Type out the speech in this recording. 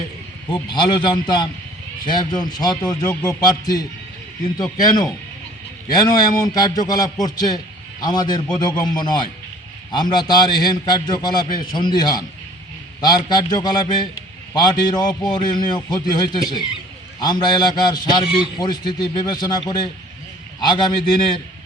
খুব ভালো জানতাম সে একজন সৎ ও যোগ্য প্রার্থী, কিন্তু কেন কেন এমন কার্যকলাপ করছে আমাদের বোধগম্য নয়। আমরা তার এহেন কার্যকলাপে সন্দিহান। তার কার্যকলাপে পার্টির অপূরণীয় ক্ষতি হইতেছে। আমরা এলাকার সার্বিক পরিস্থিতি বিবেচনা করে আগামী দিনের।